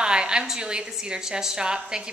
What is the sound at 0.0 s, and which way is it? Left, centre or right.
A woman's voice, centre.